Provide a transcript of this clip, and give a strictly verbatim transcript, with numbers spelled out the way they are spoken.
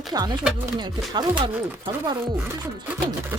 이렇게 안 하셔도 그냥 이렇게 바로바로 바로바로 해주셔도 상관없어요.